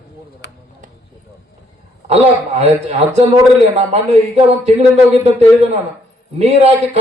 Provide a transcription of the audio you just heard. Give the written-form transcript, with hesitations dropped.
ಅಲ್ಲ, ಅಜ್ಜ ನೋಡ್ರಿ, ನಾ ಮೊನ್ನೆ ಈಗ ಒಂದ್ ತಿಂಗಳಿಂದ ಹೋಗಿದ್ದಂತ ಹೇಳಿದೆ ನಾನು. ನೀರ್ ಹಾಕಿ.